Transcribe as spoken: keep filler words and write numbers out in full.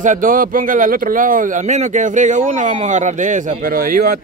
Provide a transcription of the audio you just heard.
Esas dos, póngala al otro lado, al menos que friegue una, vamos a agarrar de esa, pero iba.